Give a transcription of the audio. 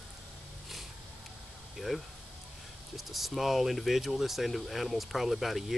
Go. Just a small individual. This animal's probably about a year.